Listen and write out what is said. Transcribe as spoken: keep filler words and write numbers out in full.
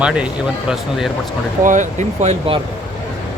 ಮಾಡಿ ಈ ಒಂದು ಪ್ರದರ್ಶನದ ಏರ್ಪಡಿಸ್ಕೊಂಡಿದ್ದೀವಿ. Tin foil bar.